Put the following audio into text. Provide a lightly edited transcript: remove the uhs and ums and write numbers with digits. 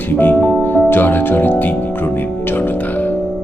পৃথিবী চরাচরে তীব্র নির্জনতা।